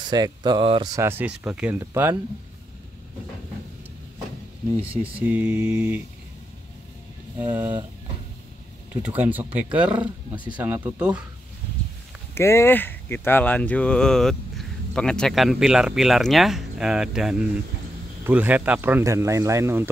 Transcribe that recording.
Sektor sasis bagian depan, ini sisi dudukan shockbreaker masih sangat utuh. Oke, kita lanjut pengecekan pilar-pilarnya dan bulkhead, apron dan lain-lain.